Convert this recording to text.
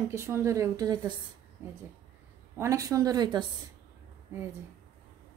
কি সুন্দর হয়ে উঠে যাইতেছে, এই যে অনেক সুন্দর হইতাছে, এই যে।